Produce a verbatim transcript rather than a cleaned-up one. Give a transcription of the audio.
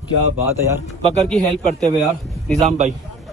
क्या बात है यार, बकर की हेल्प करते हुए यार निज़ाम भाई।